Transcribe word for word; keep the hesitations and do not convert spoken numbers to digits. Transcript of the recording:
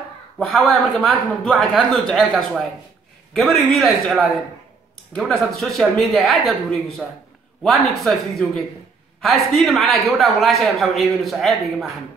Waxaa waaye marka maanta mawduucan ka hadloo jaceylkaas waaye. Gabar iyo wiil ay isjeclaadeen. Gabadhaas hadda social media aad iyo aad u wareegaysaa, waa nin tusaa videogeed. Ha isdhiina macnaha gabadhaan walaashay maxaa u ceebeynaysaa, ceeb igama ahan.